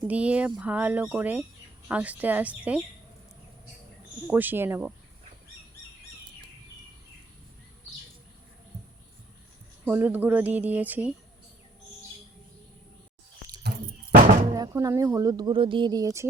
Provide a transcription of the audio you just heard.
দিয়ে ভালো করে আস্তে আস্তে কষিয়ে নেব। হলুদ গুঁড়ো দিয়ে দিয়েছি। এখন আমি হলুদ গুঁড়ো দিয়ে দিয়েছি।